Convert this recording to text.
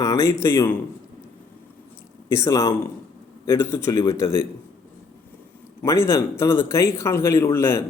அனைத்தையும் இஸ்லாம் எடுத்துச் சொல்லிவிட்டது. மனிதன் தனது கை கால்களில் உள்ள